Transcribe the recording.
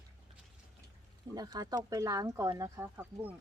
นี่นะคะต้องไปล้างก่อนนะคะ ผักบุ้ง